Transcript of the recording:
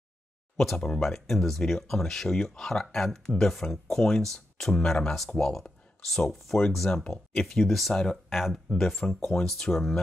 What's up, everybody? In this video, I'm going to show you how to add different coins to MetaMask wallet. So for example, if you decide to add different coins to your